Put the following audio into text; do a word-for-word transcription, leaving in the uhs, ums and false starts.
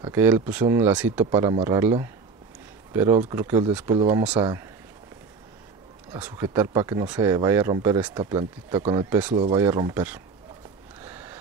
Acá ya le puse un lacito para amarrarlo, pero creo que después lo vamos a, a sujetar para que no se vaya a romper esta plantita, con el peso lo vaya a romper.